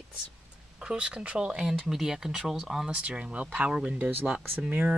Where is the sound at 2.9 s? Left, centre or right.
Right.